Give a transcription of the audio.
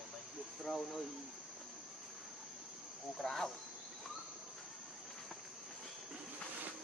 លក់ត្រូវនៅគូក្រៅ។